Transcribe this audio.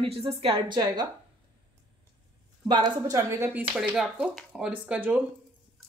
नीचे से स्कैल्प जाएगा। 1295 का पीस पड़ेगा आपको। और इसका जो